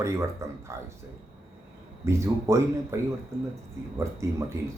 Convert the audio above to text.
પરિવર્તન થાય છે, બીજું કોઈને પરિવર્તન નથી. વર્તી મટીને.